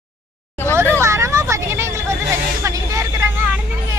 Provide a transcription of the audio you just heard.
ஒரு வாரமா பாத்தீங்கன்னா எங்களுக்கு வந்து மெசேஜ் பண்ணிக்கிட்டே இருக்கிறாங்க. ஆனந்தி நீங்க.